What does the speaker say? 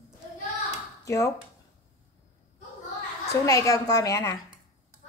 Chút. Xuống đây con coi mẹ nè.